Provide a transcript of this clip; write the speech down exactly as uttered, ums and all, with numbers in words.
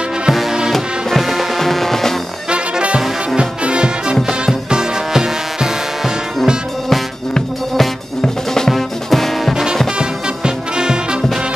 (no speech)